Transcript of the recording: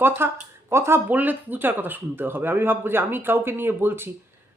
কথা কথা বললে দু চার কথা শুনতে হবে। আমি ভাববো যে আমি কাউকে নিয়ে বলছি।